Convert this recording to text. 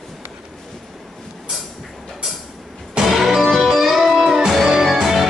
(no speech)